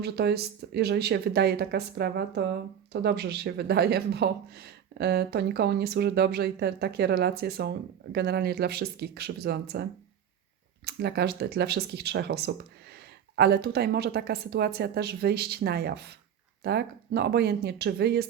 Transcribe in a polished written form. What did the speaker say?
Że to jest, jeżeli się wydaje taka sprawa, to dobrze, że się wydaje, bo to nikomu nie służy dobrze i te takie relacje są generalnie dla wszystkich krzywdzące. Dla wszystkich trzech osób. Ale tutaj może taka sytuacja też wyjść na jaw, tak? No obojętnie, czy wy